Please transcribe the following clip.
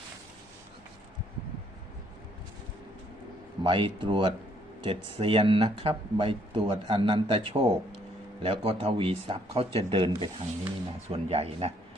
ใบตรวจเจ็ดเซียนนะครับ ใบตรวจอนันตโชค แล้วก็ทวีทรัพย์เขาจะเดินไปทางนี้นะส่วนใหญ่นะ